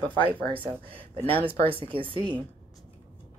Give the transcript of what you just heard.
A fight for herself. But now this person can see.